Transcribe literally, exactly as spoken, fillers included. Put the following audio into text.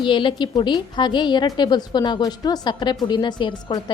ಏಲಕ್ಕಿ ಪುಡಿ ಹಾಗೆ ಎರಡು ಟೇಬಲ್ ಸ್ಪೂನ್ ಆಗುವಷ್ಟು ಸಕ್ಕರೆ ಪುಡಿನ ಸೇರಿಸ್ಕೊಳ್ತಾ.